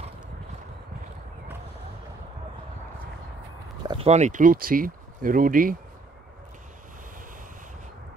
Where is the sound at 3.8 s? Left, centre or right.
Right.